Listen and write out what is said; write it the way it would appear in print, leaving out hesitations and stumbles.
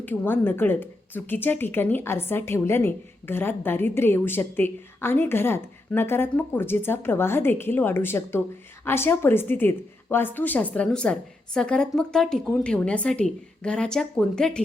किंवा नकळत चुकीच्या ठिकाणी आरसा ठेवल्याने घरात दारिद्र्य येऊ शकते आणि घरात नकारात्मक ऊर्जेचा प्रवाह देखील वाढू शकतो. अशा परिस्थितीत वास्तुशास्त्रानुसार सकारात्मकता टिकवून ठेवण्यासाठी घराच्या कोणत्या ठिकाणी